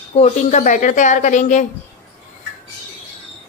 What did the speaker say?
Coating का batter तैयार करेंगे।